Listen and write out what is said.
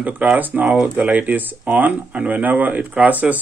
To cross, now the light is on, and whenever it crosses